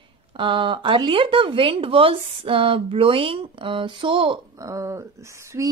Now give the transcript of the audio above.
Earlier the wind was blowing so sweet.